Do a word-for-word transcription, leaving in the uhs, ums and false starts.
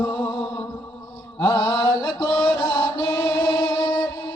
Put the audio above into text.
আল কোরআনের।